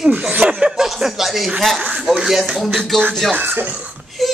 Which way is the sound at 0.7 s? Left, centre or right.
Centre.